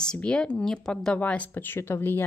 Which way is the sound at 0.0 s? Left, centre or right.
Centre.